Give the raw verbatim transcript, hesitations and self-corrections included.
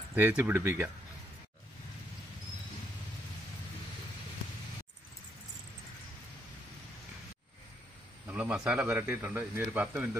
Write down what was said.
തേച്ച് പിടിപ്പിക്കാം. നമ്മൾ മസാല പുരട്ടിയിട്ടുണ്ട്. ഇനി ഒരു പത്ത് മിനിറ്റ്.